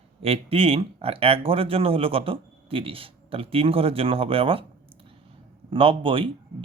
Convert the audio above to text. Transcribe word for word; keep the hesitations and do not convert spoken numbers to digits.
এই তিন আর এক ঘরের জন্য হলো কত? তিরিশ। তাহলে তিন ঘরের জন্য হবে আমার নব্বই।